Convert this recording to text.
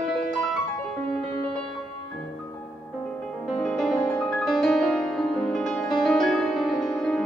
(no speech)